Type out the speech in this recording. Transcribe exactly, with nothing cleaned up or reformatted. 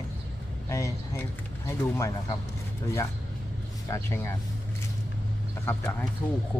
ให้ให้ให้ดูใหม่นะครับ ระยะ การใช้งาน นะครับจะให้ทู่โค้ง